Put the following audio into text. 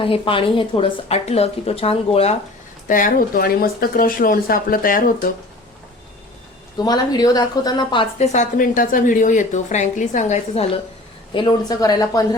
हे पाणी हे थोडंसं आटलं की तो छान गोळा तयार होतो आणि मस्त क्रश लोणचं आपलं तयार होतं. तुम्हाला व्हिडिओ दाखवताना 5 ते 7 मिनिटाचा व्हिडिओ येतो. फ्रँकली सांगायचं झालं, हे लोणचं करायला 15